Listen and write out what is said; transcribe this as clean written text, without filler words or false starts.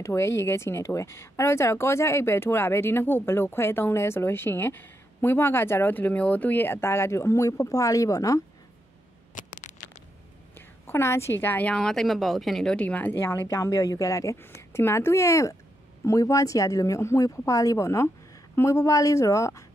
ထိုးရဲရေခဲချီနဲ့ထိုးတယ်။အဲ့တော့ကျတော့ကောချက်အိတ်ပဲထိုးတာပဲ။ဒီနှစ်ခုဘယ်လိုခွဲသုံးလဲဆိုလို့ရှိရင်မွေးဖွားကကြတော့ဒီလိုမျိုးသူ့ရဲ့အသားကဒီလိုအမွေးဖွားဖွားလေးပေါ့နော်။ခုနချီကအရောင်ကတိတ်မပေါ်ဘူးဖြစ်နေလို့ဒီမှာအရောင်လေးပြောင်းပြီးတော့ယူခဲ့လိုက်တယ်။ဒီမှာသူ့ရဲ့မွေးဖွားချီကဒီလိုမျိုးအမွေးဖွားဖွားလေးပေါ့နော်။အမွေးဖွားဖွားလေးဆိုတော့